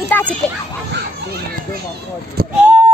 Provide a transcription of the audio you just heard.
Uitați-pe!